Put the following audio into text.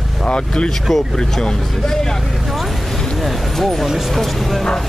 А Кличко при чем здесь? Вова, ну что ж ты?